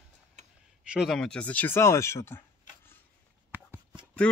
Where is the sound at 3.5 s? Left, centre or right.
Centre.